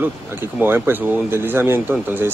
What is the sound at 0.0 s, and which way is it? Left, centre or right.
Speech, right.